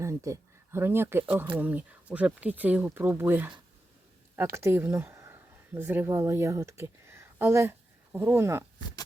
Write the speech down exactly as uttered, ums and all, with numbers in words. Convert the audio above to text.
Гляньте, гроняки огромні. Уже птиця його пробує активно, зривала ягодки. Але грона.